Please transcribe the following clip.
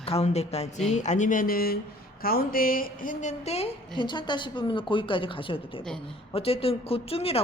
가운데까지. 네. 아니면은 가운데 했는데 네. 괜찮다 싶으면 거기까지 가셔도 되고. 네네. 어쨌든 그쯤이라고.